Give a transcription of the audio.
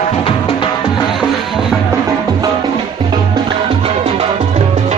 (no speech)